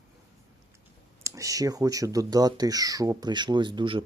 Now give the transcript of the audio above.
Ще хочу додати, що прийшлось дуже